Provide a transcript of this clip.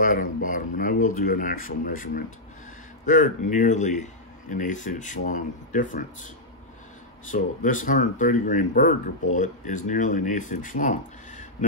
Flat on the bottom, and I will do an actual measurement. They're nearly an eighth inch long difference. So this 130 grain Berger bullet is nearly an eighth inch long.